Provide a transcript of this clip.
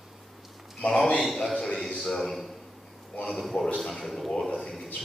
Malawi actually is one of the poorest countries in the world. I think it's